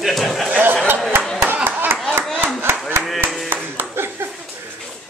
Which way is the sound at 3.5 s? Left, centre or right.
Right.